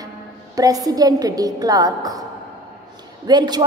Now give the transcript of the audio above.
President de Klerk were.